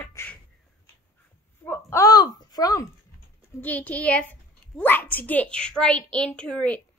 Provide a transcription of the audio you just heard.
From GTF. Let's get straight into it.